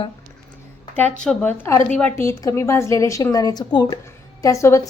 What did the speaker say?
त्याचसोबत अर्धी वाटी इतकं मी भाजलेले शेंगदाण्याचं कूट, त्यासोबत.